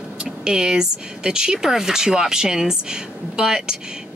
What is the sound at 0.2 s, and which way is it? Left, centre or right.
A woman's voice, centre.